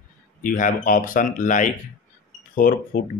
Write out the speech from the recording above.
You have option like 4 foot.